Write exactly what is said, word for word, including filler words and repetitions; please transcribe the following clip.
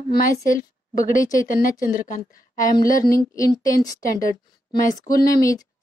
Myself Bagade Chaitanya Chandrakant. I am learning in tenth standard. My school name is.